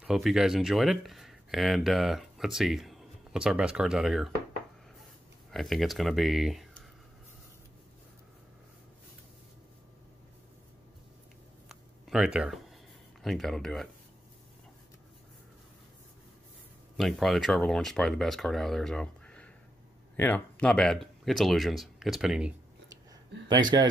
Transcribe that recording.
Hope you guys enjoyed it. And let's see. What's our best cards out of here? I think it's going to be right there. I think that'll do it. I think probably Trevor Lawrence is probably the best card out of there. So, you know, not bad. It's Illusions. It's Panini. Thanks, guys.